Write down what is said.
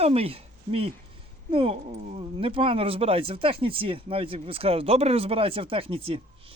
Мій, ну, непогано розбирається в техніці, навіть, як би сказав, добре розбирається в техніці.